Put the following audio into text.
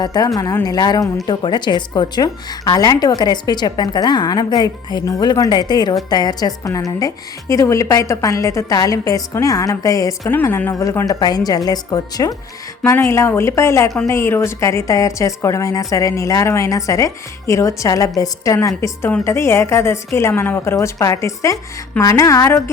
మనం నిలారం ఉంటూ కూడా చేసుకోవచ్చు. అలాంటి ఒక రెసిపీ చెప్పాను కదా, ఆనపకాయ నువ్వుల గుండ అయితే ఈరోజు తయారు చేసుకున్నానండి. ఇది ఉల్లిపాయతో పని లేదు, తాలింపు వేసుకుని ఆనపకాయ వేసుకుని మనం నువ్వుల గుండ పైన జల్లేసుకోవచ్చు. మనం ఇలా ఉల్లిపాయ లేకుండా ఈరోజు కర్రీ తయారు చేసుకోవడం అయినా సరే, నిలారం అయినా సరే ఈరోజు చాలా బెస్ట్ అని అనిపిస్తూ ఉంటుంది. ఏకాదశికి ఇలా మనం ఒక రోజు పాటిస్తే మన ఆరోగ్యం.